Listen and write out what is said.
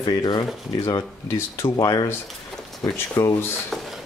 Elevator. These are these two wires which goes